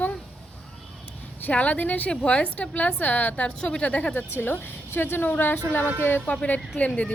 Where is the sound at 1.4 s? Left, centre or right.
Left.